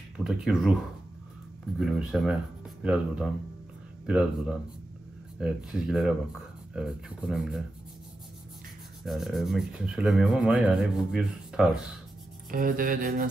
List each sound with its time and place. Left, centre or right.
0.2 s speech: centre
1.8 s speech: centre
9.0 s speech: centre
12.4 s speech: right